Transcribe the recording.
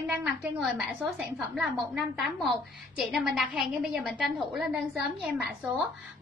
Em đang mặc trên người mã số sản phẩm là 1581. Chị nào mình đặt hàng ngay bây giờ mình tranh thủ lên đơn sớm nha em, mã số.